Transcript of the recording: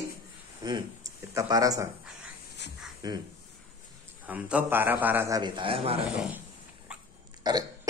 इतना पारा सा। हम तो पारा पारा सा बेता है हमारा तो। अरे।